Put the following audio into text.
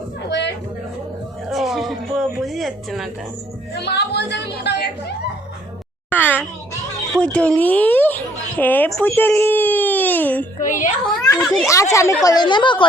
ও বোঝা যাচ্ছে না এটা। মা বলছে আমি মোটা হয়ে গেছি। হ্যাঁ, পুতুলি, হে পুতুলি, পুতুলি। আচ্ছা, আমি কোলে নেবো।